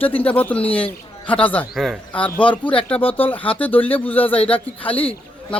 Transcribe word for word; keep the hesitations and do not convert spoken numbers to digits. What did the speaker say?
তিনটা বোতল নিয়ে হাঁটা যায়, হ্যাঁ। আর ভরপুর একটা বোতল হাতে ধরলে বোঝা যায় এটা কি খালি না।